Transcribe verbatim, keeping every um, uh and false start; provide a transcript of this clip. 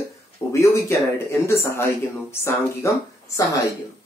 ഉപയോഗിക്കാനായിട്ട് എന്ത് സഹായിക്കുന്നു? സാംഖികം സഹായിക്കുന്നു.